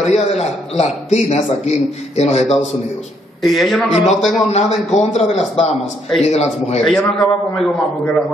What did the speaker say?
De las latinas aquí en los Estados Unidos. Y ella no Y no tengo nada en contra de las damas ni de las mujeres. Ella no acaba conmigo más porque la